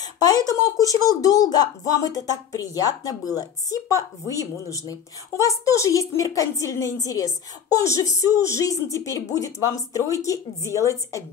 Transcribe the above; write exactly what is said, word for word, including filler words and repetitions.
Поэтому окучивал долго, вам это так приятно было, типа вы ему нужны. У вас тоже есть меркантильный интерес, он же всю жизнь теперь будет вам стройки делать.